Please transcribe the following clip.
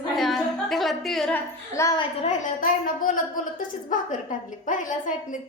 त्याला तीळ लावायचं राहिलं. ताईंना बोलत बोलत तशीच भाकर टाकली पहिल्या साईडने.